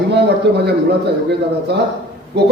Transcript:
अभिमान वाटतो माझ्या मुलाचा, योगेश दादाचा.